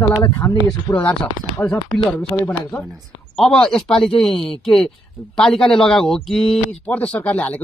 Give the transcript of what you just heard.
तलालाई थाम्ने यसको पूर्वाधार छ। अहिलेसम्म पिल्लरहरू सबै बनाएको छ। अब यसपालि चाहिँ के पालिकाले लगाएको हो कि प्रदेश सरकारले हालेको?